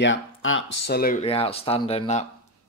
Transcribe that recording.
Yeah, absolutely outstanding that.